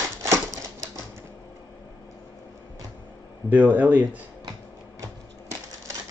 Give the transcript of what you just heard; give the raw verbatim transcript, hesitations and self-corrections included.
Bill Elliott.